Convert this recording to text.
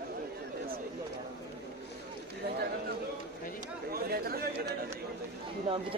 کی نام؟